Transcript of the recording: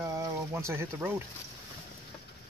Once I hit the road.